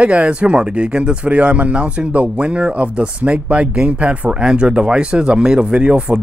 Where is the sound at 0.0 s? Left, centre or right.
Right.